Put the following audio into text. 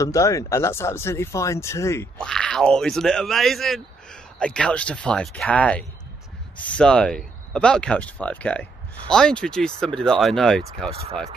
Some don't, and that's absolutely fine too. Wow, isn't it amazing? And Couch to 5K. So, about Couch to 5K, I introduced somebody that I know to Couch to 5K.